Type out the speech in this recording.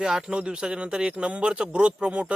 8-9 दिवसाच्या नंतर एक नंबरचं ग्रोथ प्रमोटर.